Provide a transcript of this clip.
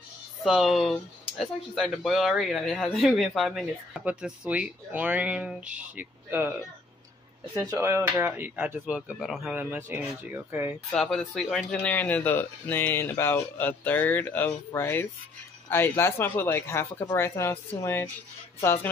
So it's actually starting to boil already, and it hasn't even been 5 minutes. I put the sweet orange essential oil. Girl, I just woke up. I don't have that much energy, okay? So I put the sweet orange in there, and then about a third of rice. Last time I put like half a cup of rice and that was too much. So I was going to